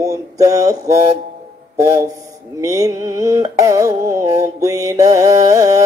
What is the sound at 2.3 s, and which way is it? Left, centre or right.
Carnatic music, centre.